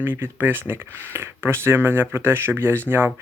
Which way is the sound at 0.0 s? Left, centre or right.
Right.